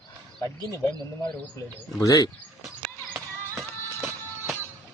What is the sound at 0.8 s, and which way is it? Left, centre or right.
Speech, left.